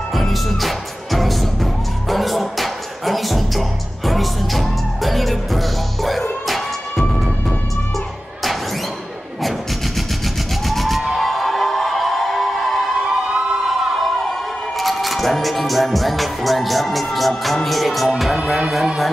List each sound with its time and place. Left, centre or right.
0.1 s music: centre
10.7 s music: centre
13.0 s emergency vehicle: centre
13.6 s a sound: centre
14.8 s music: centre
18.3 s music: centre